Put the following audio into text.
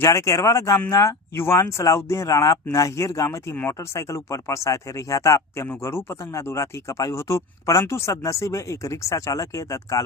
જ્યારે કેરવાડા ગામના યુવાન સલાઉદ્દીન રાણા નાહિયર ગામેથી મોટરસાયકલ ઉપર પસાર થઈ રહ્યા હતા. તેમનું ગળું પતંગના દોરાથી કપાયું હતું, પરંતુ સદનસીબે એક રિક્ષા ચાલકે તત્કાલ